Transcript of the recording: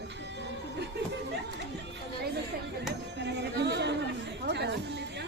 2 ನಿಮಿಷ. ಹೌದಾ?